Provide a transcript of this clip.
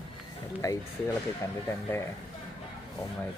ലൈറ്റ്സുകളൊക്കെ കണ്ടിട്ട് എന്റെ, ഓ my.